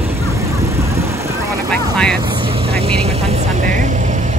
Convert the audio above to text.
For one of my clients that I'm meeting with on Sunday.